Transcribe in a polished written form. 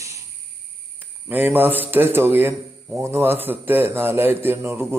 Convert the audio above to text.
May മാസത്തെ തുകയും 3 മാസത്തെ 4800.